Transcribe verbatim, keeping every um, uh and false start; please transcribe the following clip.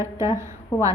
একটা খুব।